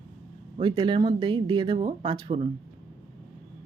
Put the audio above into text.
ওই তেলের মধ্যেই দিয়ে দেবো 5 ফোড়ন।